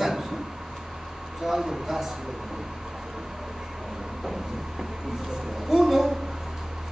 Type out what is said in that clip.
Años, ¿no? O sea, algo gaseoso. Uno.